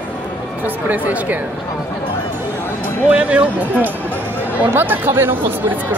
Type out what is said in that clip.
コスプレ選手権。もうやめよう、もう。俺また壁のコスプレ作ら。